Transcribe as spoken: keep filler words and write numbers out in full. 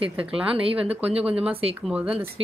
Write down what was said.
சேர்த்துக்கலாம். நெய் வந்து கொஞ்சம் கொஞ்சமாக சேர்க்கும் போது அந்த ஸ்வீட்.